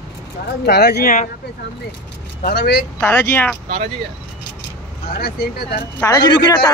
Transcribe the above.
तारा जी यहाँ। तारा वेट। तारा जी यहाँ। तारा जी। तारा सेंटर। तारा जी रुकिए ना।